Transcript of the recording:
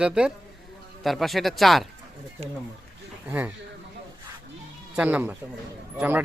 জাতের। তার পাশে এটা 4। এটা 4 নম্বর। হ্যাঁ, 4 নাম্বার। চামড়া।